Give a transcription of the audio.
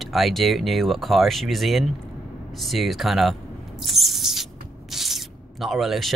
I don't know what car she was in, so it's kind of not really sure.